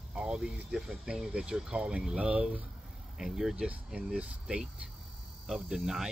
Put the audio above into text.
All these different things that you're calling love, and you're just in this state of denial.